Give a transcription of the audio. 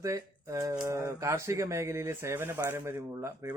കാർഷിക മേഖലയിലെ സേവന പാരമ്പര്യമുള്ള.